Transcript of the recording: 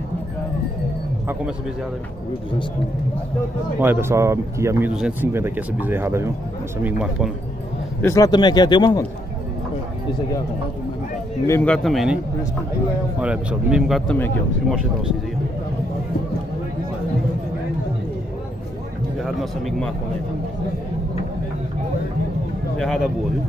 Ah, como essa bezerrada aí? 1.250. Olha, pessoal, aqui a 1.250 aqui essa bezerrada, viu? Nosso amigo Marcona. Esse lado também aqui é teu, Marcona? Esse aqui é o mesmo gado também, né? Olha, pessoal, do mesmo gado também aqui, ó. Deixa eu mostrar pra vocês aí, ó. Bezerrada do nosso amigo Marcona aí. Bezerrada boa, viu?